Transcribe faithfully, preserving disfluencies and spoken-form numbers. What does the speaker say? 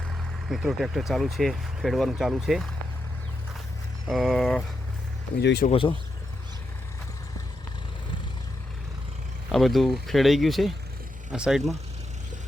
મિત્રો, ટ્રેક્ટર ચાલુ છે, ખેડવાનું ચાલુ છે. અ, તમે જોઈ શકો છો, આ બધું ખેડાઈ ગયું છે આ સાઈડમાં.